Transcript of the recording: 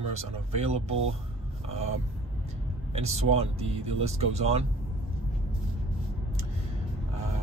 Unavailable, and so on. The list goes on.